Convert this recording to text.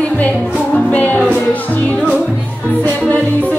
O meu destino, ser feliz.